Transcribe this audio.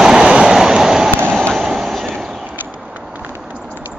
Platform 2.